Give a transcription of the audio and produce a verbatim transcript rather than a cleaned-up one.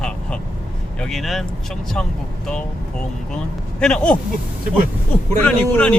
여기는 충청북도 보은군 해남. 오! 뭐, 쟤 뭐야? 오, 고라니, 고라니.